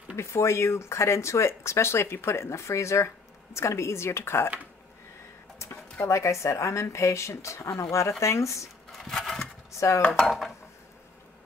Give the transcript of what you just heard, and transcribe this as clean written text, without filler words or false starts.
Before you cut into it, especially if you put it in the freezer, it's going to be easier to cut. But like I said, I'm impatient on a lot of things. So.